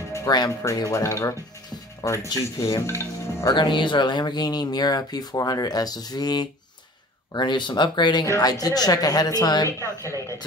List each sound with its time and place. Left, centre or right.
0.3 s speech: left
0.7 s a woman's voice: left
3.5 s speech: left
7.3 s speech: left
8.3 s a woman's voice: left
9.7 s speech: left